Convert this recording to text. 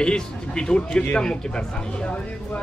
यही बिठूर तीर्थ का मुख्य दर्शन है।